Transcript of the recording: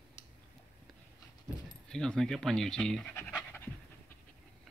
She gonna sneak up on you, Cheese.